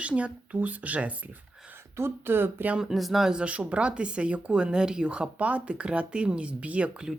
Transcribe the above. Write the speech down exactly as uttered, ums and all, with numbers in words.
Туз жезлів. Тут е, прям не знаю, за що братися, яку енергію хапати, креативність б'є ключ.